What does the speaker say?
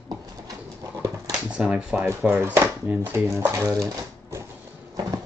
I signed like 5 cards in NT, and that's about it.